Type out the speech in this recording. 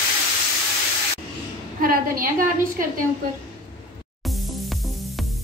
हरा धनिया गार्निश करते हैं ऊपर।